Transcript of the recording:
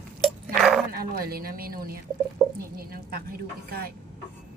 นางว่ามันอร่อยเลยนะเมนูเนี้ย นี่นี่นางตักให้ดูใกล้ๆ